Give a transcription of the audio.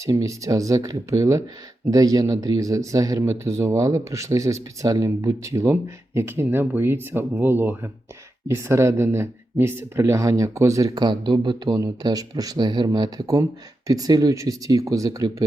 Всі місця закріпили, де є надрізи, загерметизували, пройшлися спеціальним бутілом, який не боїться вологи. І середини місця прилягання козирка до бетону теж пройшли герметиком, підсилюючу стійку закріпили.